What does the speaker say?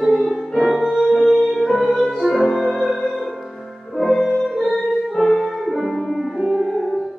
Moment by moment.